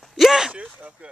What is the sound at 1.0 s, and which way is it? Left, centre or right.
Speech, right.